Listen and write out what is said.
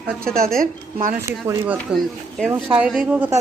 হচ্ছে তাদের মানসিক পরিবর্তন এবং শারীরিকও।